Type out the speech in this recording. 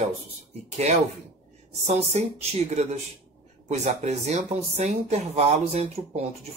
Celsius e Kelvin são centígradas, pois apresentam 100 intervalos entre o ponto de